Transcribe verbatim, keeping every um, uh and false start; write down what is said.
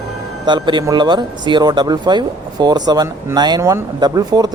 താല്പര്യമുള്ളവർ zero double five four seven nine one double four.